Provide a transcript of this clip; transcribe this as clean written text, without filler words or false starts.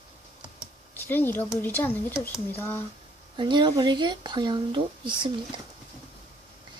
길은 잃어버리지 않는 게 좋습니다. 안 잃어버리게 방향도 있습니다.